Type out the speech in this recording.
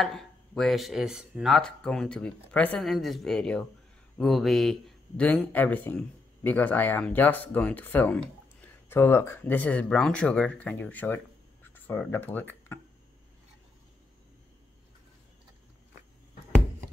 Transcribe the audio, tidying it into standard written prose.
Which is not going to be present in this video, will be doing everything because I am just going to film. So look, this is brown sugar. Can you show it for the public?